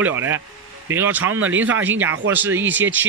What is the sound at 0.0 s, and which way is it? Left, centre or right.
A man's voice, centre.